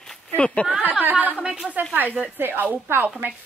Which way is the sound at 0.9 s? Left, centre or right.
Right.